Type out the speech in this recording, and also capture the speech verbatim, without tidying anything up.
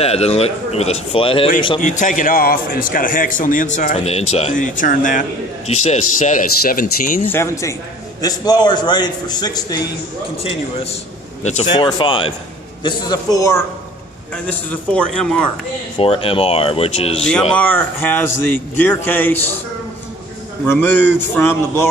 That doesn't look with a flathead or something? Well, you, you take it off, and it's got a hex on the inside. On the inside. And then you turn that. You said it's set at seventeen? seventeen. This blower is rated for sixteen continuous. That's a four five. This is a four. Uh, this is a four M R. four M R, which is what? The M R has the gear case removed from the blower.